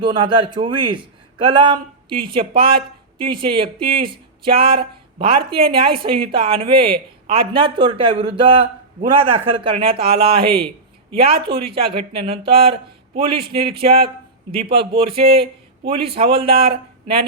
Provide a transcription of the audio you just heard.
2024, कलम 305, 331(4) भारतीय न्यायसंहिता अन्वये अज्ञात चोरट्याविरुद्ध गुन्हा दाखल करण्यात आला आहे. या चोरीच्या घटनेनंतर पोलीस निरीक्षक दीपक बोरसे, पोलीस हवालदार ज्ञान.